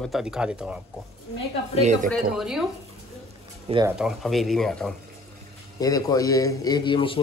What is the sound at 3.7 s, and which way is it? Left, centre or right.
Speech, right.